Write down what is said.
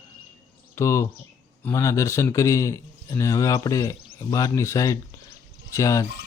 તો માના દર્શન કરી અને હવે આપણે બહારની સાઈડ જ્યાં.